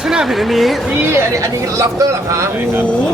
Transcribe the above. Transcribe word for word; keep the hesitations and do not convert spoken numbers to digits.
ขนาดเห็นอันนี้ พี่อันนี้อันนี้ lobster เหรอคะ โอ้โห